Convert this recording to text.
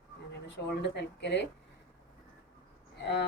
അങ്ങനെയാണ് ഷോളിന്റെ തലക്കൽ.